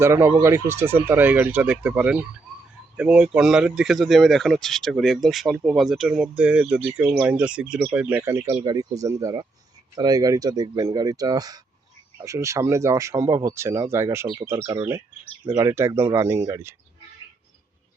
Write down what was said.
যারা নবগাড়ি খুঁজতেছেন তারা এই গাড়িটা দেখতে পারেন। এবং ওই কর্নারের দিকে যদি আমি দেখানোর চেষ্টা করি, একদম স্বল্প বাজেটের মধ্যে যদি কেউ মাহিন্দ্রা 605 মেকানিক্যাল গাড়ি খোঁজেন যারা, তারা এই গাড়িটা দেখবেন। গাড়িটা আসলে সামনে যাওয়া সম্ভব হচ্ছে না জায়গা স্বল্পতার কারণে। গাড়িটা একদম রানিং গাড়ি।